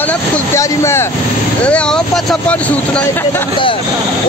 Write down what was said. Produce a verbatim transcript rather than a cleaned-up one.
ना फुल तैयारी में। ए आओ पाछा पाड़ सूचना एक।